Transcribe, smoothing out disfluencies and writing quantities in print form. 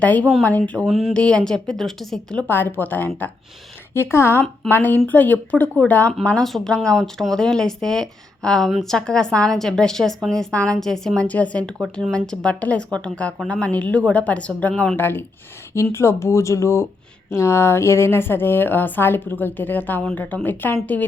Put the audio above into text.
దైవం మన ఇంట్లో ఉంది అని చెప్పి దుష్టశక్తులు పారిపోతాయంట. ఇక మన ఇంట్లో ఎప్పుడు కూడా మనం శుభ్రంగా ఉంచడం, ఉదయం లేస్తే చక్కగా స్నానం బ్రష్ చేసుకుని స్నానం చేసి మంచిగా సెంటు కొట్టి మంచి బట్టలు వేసుకోవటం కాకుండా మన ఇల్లు కూడా పరిశుభ్రంగా ఉండాలి. ఇంట్లో బూజులు, ఏదైనా సరే సాలిపురుగులు తిరుగుతూ ఉండటం ఇట్లాంటివి.